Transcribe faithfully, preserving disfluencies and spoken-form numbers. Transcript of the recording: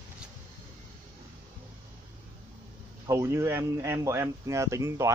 Hầu như em em bọn em tính toán.